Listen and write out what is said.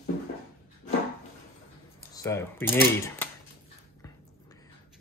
So we need